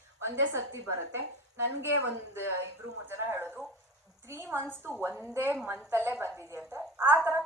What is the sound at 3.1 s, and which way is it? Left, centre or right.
A woman's voice, right.